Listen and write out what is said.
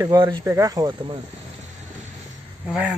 Chegou a hora de pegar a rota, mano. Vai.